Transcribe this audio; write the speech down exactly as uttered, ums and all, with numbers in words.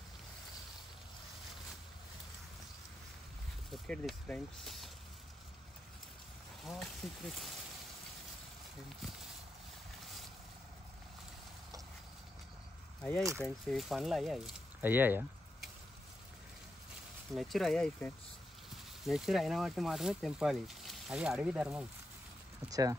Look at this friends. Top secret friends. అయ్యాయి friends, ఇవి పండ్లు అయ్యాయి. అయ్యాయా? మెచ్యూర్ అయ్యాయి ఫ్రెండ్స్. మెచ్యూర్ అయిన వాటిని మాత్రమే తెంపాలి, అది అడవి ధర్మం. అచ్చా.